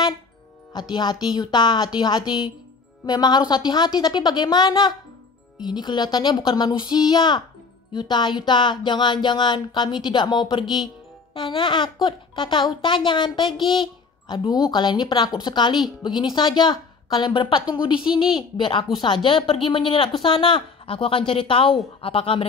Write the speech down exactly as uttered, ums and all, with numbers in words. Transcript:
Hati-hati Yuta, hati-hati. Memang harus hati-hati, tapi bagaimana? Ini kelihatannya bukan manusia. Yuta, Yuta, jangan-jangan, kami tidak mau pergi. Nana akut, kakak Uta jangan pergi. Aduh, kalian ini penakut sekali. Begini saja, kalian berempat tunggu di sini. Biar aku saja yang pergi menyelinap ke sana. Aku akan cari tahu apakah mereka